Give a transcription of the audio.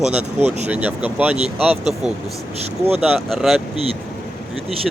Надходження в компанії «Автофокус». Шкода Rapid.